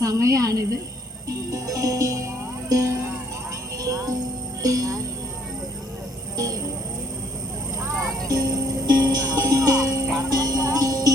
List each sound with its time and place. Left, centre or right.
0.0 s a woman's voice: right
1.3 s music: right
6.3 s a sound: right
8.3 s music: right